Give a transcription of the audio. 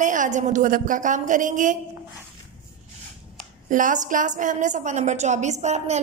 आज हम उर्दू अदब का काम करेंगे। लास्ट क्लास में हमने सफ़ा नंबर 24 पर अपने।